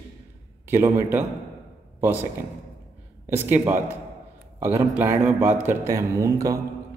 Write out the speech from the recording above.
kilometre per second. इसके बाद अगर हम प्लैनेट में बात करते हैं मून का,